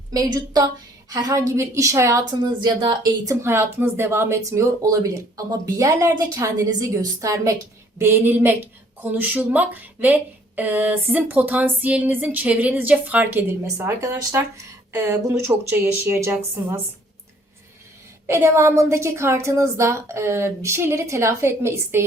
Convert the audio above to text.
Mevcutta herhangi bir iş hayatınız ya da eğitim hayatınız devam etmiyor olabilir. Ama bir yerlerde kendinizi göstermek, beğenilmek, konuşulmak ve sizin potansiyelinizin çevrenizce fark edilmesi arkadaşlar. Bunu çokça yaşayacaksınız. Ve devamındaki kartınızda bir şeyleri telafi etme isteği.